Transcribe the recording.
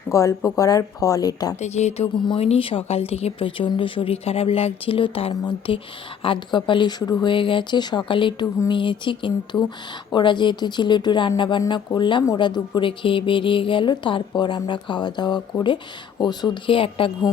গল্প করার ফল এটা। যেহেতু ঘুমোইনি, সকাল থেকে প্রচণ্ড শরীর খারাপ লাগছিল, তার মধ্যে আধকপালি শুরু হয়ে গেছে। সকালে একটু ঘুমিয়েছি, কিন্তু ওরা যেহেতু ছিল একটু রান্না বান্না করলাম, ওরা দুপুরে খেয়ে বেরিয়ে গেল। তারপর আমরা খাওয়া দাওয়া করে ওষুধ খেয়ে একটা ঘুম।